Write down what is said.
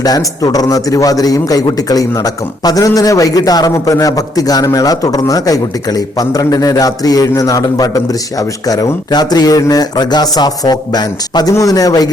Dance, തുടർന്ന് തിരുവാതിരയും കൈകൊട്ടിക്കളിയും നടക്കും. 11-ന് വൈകിട്ട് 6:30 ഭക്തിഗാനമേള, തുടർന്ന് കൈകൊട്ടിക്കളി. 12-ന് രാത്രി 7-ന് നാടൻപാട്ടും ദൃശ്യാവിഷ്കാരവും, രാത്രി 7-ന് റഗാസ ഫോക്ക് ബാൻഡ്. 13-ന് വൈകിട്ട്